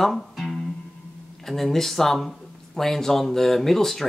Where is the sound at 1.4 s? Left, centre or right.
Centre.